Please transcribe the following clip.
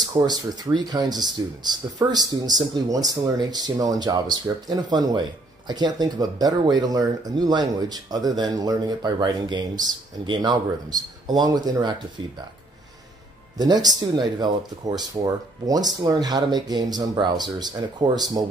Course for three kinds of students. The first student simply wants to learn HTML and JavaScript in a fun way. I can't think of a better way to learn a new language other than learning it by writing games and game algorithms, along with interactive feedback. The next student I developed the course for wants to learn how to make games on browsers and, of course, mobile.